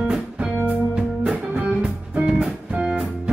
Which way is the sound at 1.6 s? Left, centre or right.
Right.